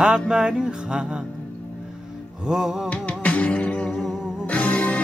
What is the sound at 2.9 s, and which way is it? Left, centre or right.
Music, left.